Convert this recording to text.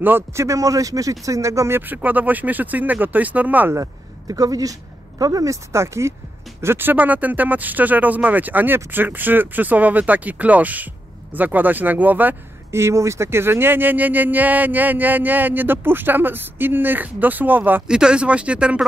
No, ciebie może śmieszyć co innego, mnie przykładowo śmieszy co innego, to jest normalne. Tylko widzisz, problem jest taki, że trzeba na ten temat szczerze rozmawiać, a nie przysłowiowy taki klosz zakładać na głowę i mówić takie, że nie, nie, nie, nie, nie, nie, nie, nie, nie dopuszczam innych do słowa. I to jest właśnie ten